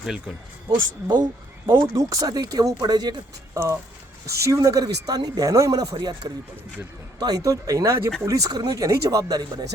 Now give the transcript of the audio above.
બહુ બહુ બહુ દુઃખ સાથે કહેવું પડે છે કે શિવનગર વિસ્તારની બહેનોએ મને ફરિયાદ કરવી પડે. તો અહીં તો અહીંના જે પોલીસ કર્મીઓ છે એની જવાબદારી બને છે.